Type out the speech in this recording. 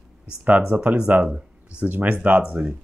Está desatualizada, precisa de mais dados ali.